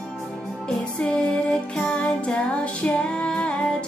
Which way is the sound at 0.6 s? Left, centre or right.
Centre.